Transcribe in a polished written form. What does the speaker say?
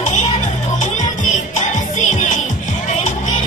Como un artista de cine.